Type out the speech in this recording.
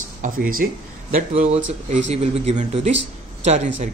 of AC. That 12 volts of AC will be given to this charging circuit.